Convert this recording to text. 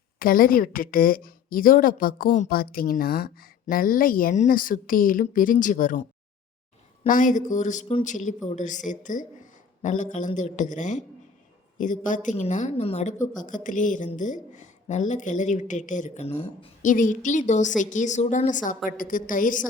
கிளறி விட்டுட்டு இதோட பக்குவம் பார்த்திங்கன்னா நல்ல எண்ணெய் சுற்றியிலும் பிரிஞ்சு வரும். நான் இதுக்கு ஒரு spoon chilli powder சேர்த்து நல்லா கலந்து விட்டுக்கிறேன். இது பார்த்திங்கன்னா நம்ம அடுப்பு பக்கத்துலேயே இருந்து நல்லா கிளறி விட்டுகிட்டே இருக்கணும். இது இட்லி தோசைக்கு, சூடான சாப்பாட்டுக்கு, தயிர்.